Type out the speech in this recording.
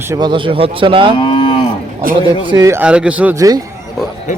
85 হচ্ছে না। আমরা দেখছি আরো কিছু। জি।